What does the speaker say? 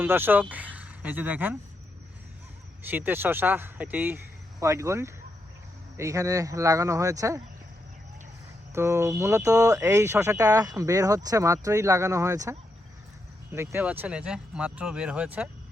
দর্শক, এই যে দেখেন শীতের শশা, এটি হোয়াইট গোল্ড এইখানে লাগানো হয়েছে। তো মূলত এই শশাটা বের হচ্ছে, মাত্রই লাগানো হয়েছে, দেখতে পাচ্ছেন এই যে মাত্র বের হয়েছে।